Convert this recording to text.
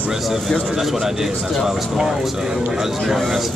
Aggressive, and that's what I did, and that's why I was scoring. So I was just more aggressive.